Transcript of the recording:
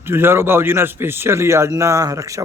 જુજારો બાવજીના specially આજના રક્ષા.